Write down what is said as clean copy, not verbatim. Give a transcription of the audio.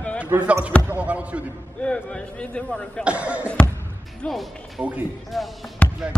Tu peux le faire au ralenti au début. Ouais, je vais devoir le faire. Donc. Ok. Alors. Clac.